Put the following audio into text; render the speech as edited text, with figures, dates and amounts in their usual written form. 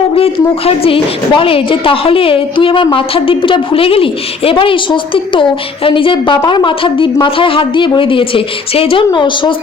অগ্নিত মুখার্জি বলে যে তাহলে তুই আমার মাথার দিব্যিটা ভুলে গেলি? এবারে স্বস্তিক তো নিজের বাবার মাথায় হাত দিয়ে বলে দিয়েছে, সেই জন্য।